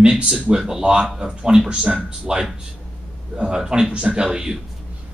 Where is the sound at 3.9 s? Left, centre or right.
Right.